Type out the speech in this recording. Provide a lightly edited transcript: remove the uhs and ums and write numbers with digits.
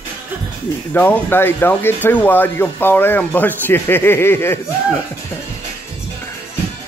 Don't get too wide. You're gonna fall down and bust your head.